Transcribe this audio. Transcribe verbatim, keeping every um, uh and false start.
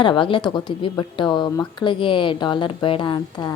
ಅವಾಗಲೇ ತೊಗೋತಿದ್ವಿ, ಬಟ್ ಮಕ್ಕಳಿಗೆ ಡಾಲರ್ ಬೇಡ ಅಂತ.